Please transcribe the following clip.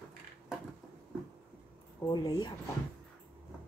Olha aí, rapaz.